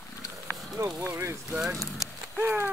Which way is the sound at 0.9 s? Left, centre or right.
Right.